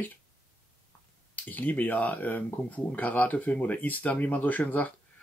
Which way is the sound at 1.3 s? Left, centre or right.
Left.